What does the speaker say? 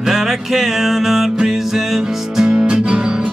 That I cannot resist.